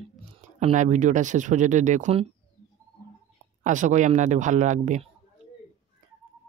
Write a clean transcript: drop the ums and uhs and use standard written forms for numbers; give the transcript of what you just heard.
আপনারা ভিডিওটা শেষ পর্যন্ত দেখুন, আশা করি আপনাদের ভালো লাগবে।